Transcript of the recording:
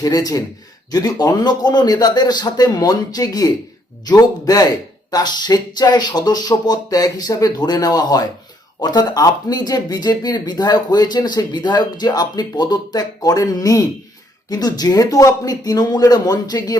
ছেড়েছেন, যদি অন্য কোনো নেতাদের সাথে মঞ্চে গিয়ে যোগ দেয়, তা স্বেচ্ছায় সদস্যপদ ত্যাগ হিসাবে ধরে নেওয়া হয়। অর্থাৎ আপনি যে বিজেপির বিধায়ক হয়েছেন, সেই বিধায়ক যে আপনি পদত্যাগ করেননি, কিন্তু যেহেতু আপনি তৃণমূলের মঞ্চে গিয়ে